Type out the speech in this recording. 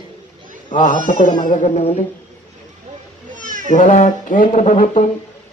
ఆ హబ్ కూడా మన దగ్గరనే ఉంది. ఇవాళ కేంద్ర ప్రభుత్వం.